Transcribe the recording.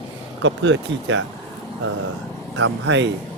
ก็เพื่อที่จะ ทำให้